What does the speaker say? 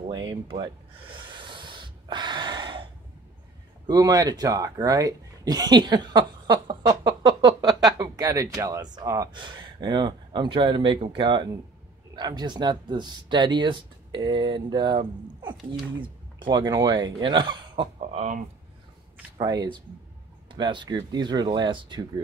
Lame, but who am I to talk, right? You know, I'm kind of jealous. You know, I'm trying to make him count, and I'm just not the steadiest, and he's plugging away, you know. It's probably his best group. These were the last two groups.